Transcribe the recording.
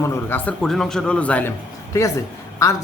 মনে করো গাছের কঠিন অংশটা হলো জাইলেম, ঠিক আছে? আর।